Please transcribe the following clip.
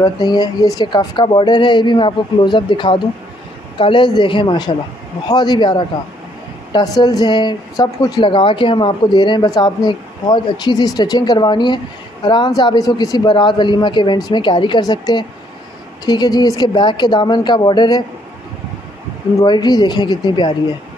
नहीं है। ये इसके कफ का बॉर्डर है, ये भी मैं आपको क्लोज़अप दिखा दूँ। कलर्स देखें माशाल्लाह, बहुत ही प्यारा का टसल्स हैं, सब कुछ लगा के हम आपको दे रहे हैं। बस आपने बहुत अच्छी सी स्टिचिंग करवानी है, आराम से आप इसको किसी बारात वलीमा के इवेंट्स में कैरी कर सकते हैं। ठीक है जी। इसके बैक के दामन का बॉर्डर है, एम्ब्रॉयडरी देखें कितनी प्यारी है।